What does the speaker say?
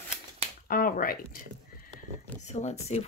All right. So let's see if